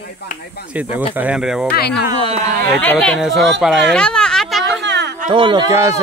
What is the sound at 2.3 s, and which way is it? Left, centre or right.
Speech, right.